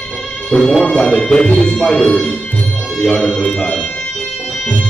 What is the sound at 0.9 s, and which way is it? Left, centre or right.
Speech, centre.